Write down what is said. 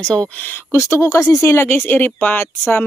So, gusto ko kasi sila guys iripat sa